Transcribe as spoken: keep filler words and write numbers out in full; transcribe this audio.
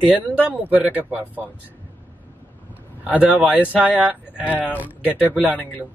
എന്താ മൂപ്പരൊക്കെ പെർഫോമൻസ്! അത് ആ വയസ്സായ ഗെറ്റപ്പിലാണെങ്കിലും.